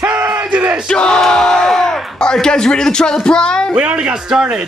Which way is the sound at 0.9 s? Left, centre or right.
Left.